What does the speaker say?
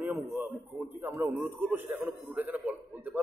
মুখ্যমন্ত্রীকে আমরা অনুরোধ করবো, সেটা এখনো পুরোটা এখানে বলতে পারবো।